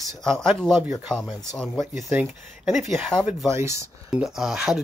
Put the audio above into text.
I'd love your comments on what you think, and if you have advice on how to